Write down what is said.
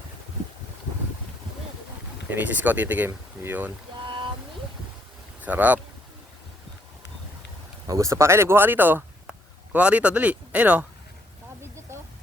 Si misis ko titikim. Yun. Yummy. Sarap. Oh, gusto pa, Caleb, kuha ka dito. Kuha ka dito, dali. Ayun oh. Baka video to.